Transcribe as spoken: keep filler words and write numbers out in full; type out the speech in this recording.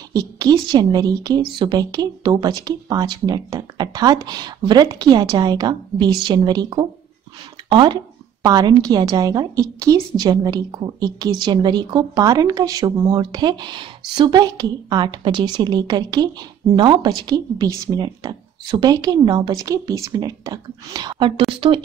इक्कीस जनवरी के सुबह के दो बज के पाँच मिनट तक, अर्थात व्रत किया जाएगा बीस जनवरी को और पारण किया जाएगा इक्कीस जनवरी को। इक्कीस जनवरी को पारण का शुभ मुहूर्त है सुबह के आठ बजे से लेकर के नौ बज के बीस मिनट तक, सुबह के नौ बज के बीस मिनट तक। और दोस्तों,